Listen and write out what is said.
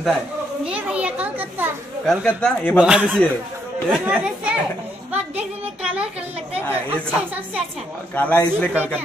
ये भैया कलकत्ता। कलकत्ता? ये बांग्लादेशी है। बांग्लादेश है, पर देखने में काला काला लगता है, तो अच्छा है, सबसे अच्छा। काला है इसलिए कलकत्ता।